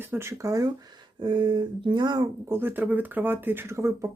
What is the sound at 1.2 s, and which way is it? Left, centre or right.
Speech, right.